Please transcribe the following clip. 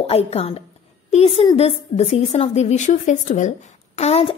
I can't. Isn't this the season of the Vishu festival? And